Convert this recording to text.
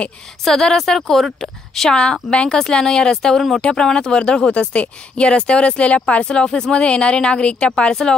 सदर रस्त्यावर कोर्ट, शाळा, बँक असल्यानं या रस्त्यावरून मोठ्या प्रमाणात वर्दळ होत असते. या रस्त्यावर असलेल्या पार्सल ऑफिसमध्ये येणारे नागरिक त्या पार्सल.